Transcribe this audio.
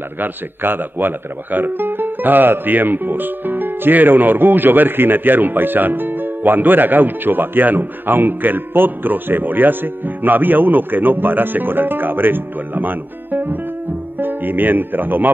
Largarse cada cual a trabajar. Ah, tiempos, si era un orgullo ver jinetear un paisano. Cuando era gaucho vaquiano, aunque el potro se bolease, no había uno que no parase con el cabresto en la mano. Y mientras domaba